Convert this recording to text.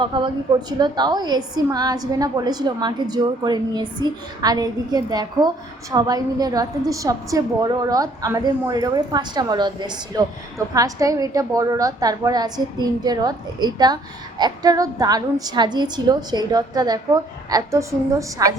বকাবকি করছিল, তাও এসছি, মা আসবে না বলেছিল, মাকে জোর করে নিয়ে এসেছি। আর এদিকে দেখো সবাই মিলে রথ টানছে, সবচেয়ে বড় রথ আমাদের মোড়ের ওপরে 5টা রথ এসেছিলো। তো ফার্স্ট টাইম এটা বড় রথ, তারপরে আছে 3টে রথ। এটা একটা রথ দারুণ সাজিয়েছিল, সেই রথটা দেখো এত সুন্দর সাজিয়ে।